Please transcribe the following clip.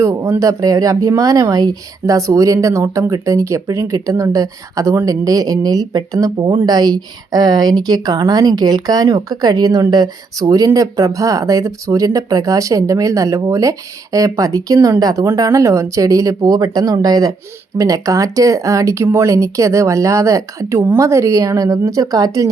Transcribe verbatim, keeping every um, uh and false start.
എന്താ പറയുക, ഒരു അഭിമാനമായി. എന്താ, സൂര്യന്റെ നോട്ടം കിട്ടും, എനിക്ക് എപ്പോഴും കിട്ടുന്നുണ്ട്. അതുകൊണ്ട് എന്റെ എന്നിൽ പെട്ടെന്ന് പൂവുണ്ടായി. എനിക്ക് കാണാനും കേൾക്കാനും ഒക്കെ കഴിയുന്നുണ്ട്. സൂര്യന്റെ പ്രഭ, അതായത് സൂര്യന്റെ പ്രകാശം എന്റെ മേൽ നല്ലപോലെ പതിക്കുന്നുണ്ട്. അതുകൊണ്ടാണല്ലോ ചെടിയിൽ പൂവ് പെട്ടെന്നുണ്ടായത്. പിന്നെ കാറ്റ് അടിക്കുമ്പോൾ എനിക്കത് വല്ലാതെ കാറ്റ് ഉമ്മ തരികയാണ് എന്നു വെച്ചാൽ കാറ്റിൽ.